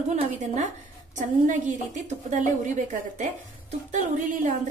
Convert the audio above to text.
ನಾವು ಇದನ್ನ ಚೆನ್ನಾಗಿ ಈ ರೀತಿ ತುಪ್ಪದಲ್ಲೇ ಉರಿಬೇಕಾಗತ್ತೆ. ತುಪ್ಪದಲ್ಲಿ ಉರಿಲಿಲ್ಲ ಅಂದ್ರೆ